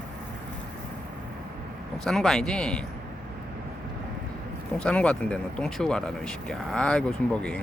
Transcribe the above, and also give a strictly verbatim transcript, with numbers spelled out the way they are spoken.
똥 싸는 거 아니지? 똥 싸는 거 같은데 너 똥 치우고 가라 너 이 새끼야. 아이고 순복이.